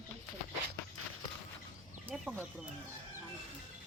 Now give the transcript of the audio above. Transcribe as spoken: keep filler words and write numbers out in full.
வேப்பங்குலை போடுவாங்க சாமிக்கு.